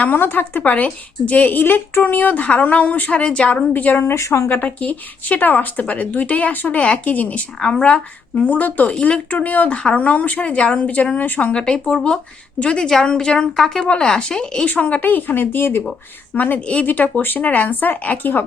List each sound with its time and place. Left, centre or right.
0.0 s a woman's voice: left
4.0 s speech: left
4.6 s a woman's voice: left
6.7 s a woman's voice: left
7.6 s a woman's voice: centre; by 8.9 s left
8.9 s a woman's voice: left
11.5 s speech: centre
14.7 s a woman's voice: left
16.3 s a woman's voice: left
16.6 s a woman's voice: left
16.8 s a woman's voice: left